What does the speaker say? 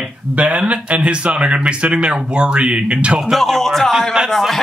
Ben and his son are going to be sitting there worrying until the whole time. I know.